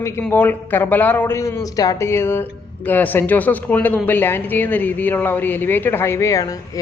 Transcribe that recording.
ശ്രമിക്കുമ്പോൾ കർബല റോഡിൽ നിന്ന് സ്റ്റാർട്ട് ചെയ്ത് സെൻറ്റ് ജോസഫ് സ്കൂളിന്റെ മുമ്പിൽ ലാൻഡ് ചെയ്യുന്ന രീതിയിലുള്ള ഒരു എലിവേറ്റഡ് ഹൈവേ ആണ്.